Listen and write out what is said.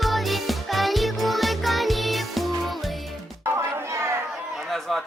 Канікули, канікули. Мене звати